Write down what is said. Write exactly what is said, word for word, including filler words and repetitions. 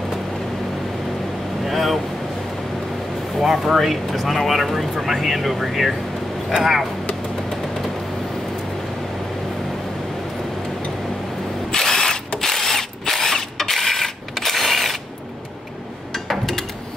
No. Cooperate. There's not a lot of room for my hand over here. Ow.